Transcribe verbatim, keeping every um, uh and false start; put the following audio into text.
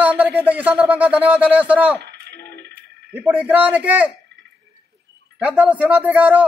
అందరికీ ఈ సందర్భంగా ధన్యవాదాలు తెలియజేస్తున్నాం. ఇప్పుడు విగ్రహానికి పెద్దలు శివనాద్రి గారు.